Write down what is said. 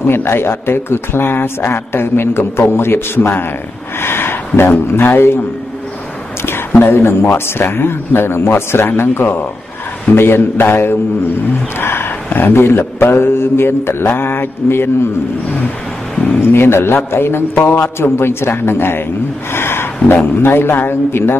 មានអីអត់ទេ គឺថ្លាស្អាតទៅ មានកំពង់រៀបស្មើហ្នឹងហើយ។ នៅនឹងមាត់ស្រះ នៅនឹងមាត់ស្រះហ្នឹងក៏មានដើម មានល្ពៅ មានតឡាច មានឪឡឹកអីហ្នឹង ព័ទ្ធជុំវិញស្រះហ្នឹងឯងហ្នឹងហើយ។ ឡើងពីហ្នឹង។